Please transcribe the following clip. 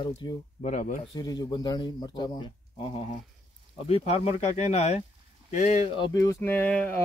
સારું થયું. बराबर। સિરીઝ બંધાણી મરચામાં. हाँ। अभी फार्मर का कहना है कि अभी उसने।